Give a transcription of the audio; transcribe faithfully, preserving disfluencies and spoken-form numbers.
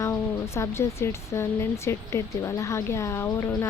ನಾವು ಸಬ್ಜಾ ಸೀಡ್ಸ್ ನೆನೆಸಿಟ್ಟಿರ್ತೀವಲ್ಲ, ಹಾಗೆ ಅವರು.